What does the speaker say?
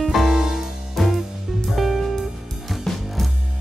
(no speech)